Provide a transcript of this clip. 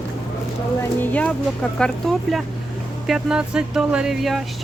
Зелені яблука, картопля 15 доларів ящик.